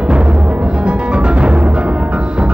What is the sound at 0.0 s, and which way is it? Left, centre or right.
Timpani, right.